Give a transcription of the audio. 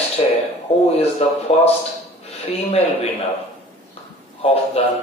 है, who is the first female winner of the